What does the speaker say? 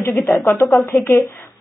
সহযোগিতায় গতকাল থেকে।